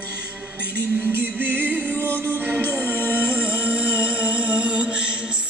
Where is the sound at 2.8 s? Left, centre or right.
Left.